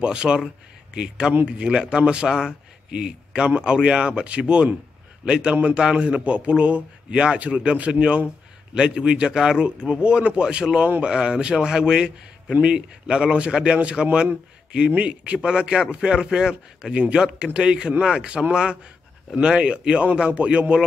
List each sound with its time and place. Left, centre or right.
0.0 s a man's voice: centre